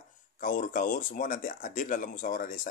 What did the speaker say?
Kaur-kaur, semua nanti hadir dalam musyawarah desa.